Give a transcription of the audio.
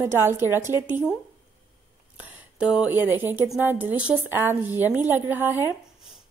में डाल के रख लेती हूँ। तो ये देखें कितना delicious and yummy लग रहा है।